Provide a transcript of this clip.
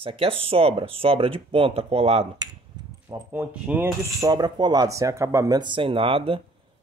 Isso aqui é sobra, sobra de ponta colado. Uma pontinha de sobra colado, sem acabamento, sem nada.